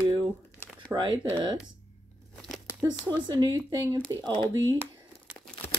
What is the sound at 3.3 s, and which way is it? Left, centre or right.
Speech, centre.